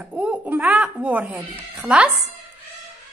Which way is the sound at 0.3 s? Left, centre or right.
Right.